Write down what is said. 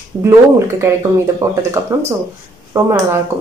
Glow உங்களுக்கு கிடைக்கும் இதை போட்டதுக்கப்புறம். ஸோ ரொம்ப நல்லாயிருக்கும்.